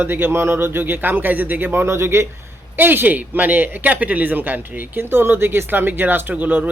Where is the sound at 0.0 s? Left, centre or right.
Right.